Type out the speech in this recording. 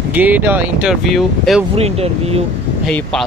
Get an interview, every interview he passed.